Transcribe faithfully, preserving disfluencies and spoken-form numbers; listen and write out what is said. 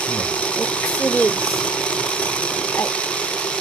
X リーです。はい。